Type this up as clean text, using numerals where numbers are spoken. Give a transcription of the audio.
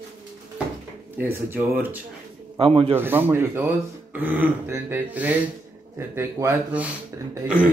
Eso, George. Vamos, George, vamos, George. 32, 33, 34, 35.